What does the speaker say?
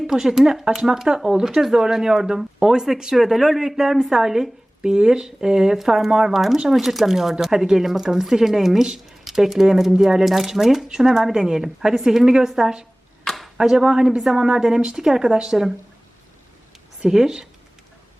Poşetini açmakta oldukça zorlanıyordum. Oysa ki şurada lol bebekler misali bir fermuar varmış ama cırtlamıyordu. Hadi gelin bakalım sihir neymiş? Bekleyemedim diğerlerini açmayı. Şunu hemen bir deneyelim. Hadi sihirini göster. Acaba hani bir zamanlar denemiştik arkadaşlarım. Sihir.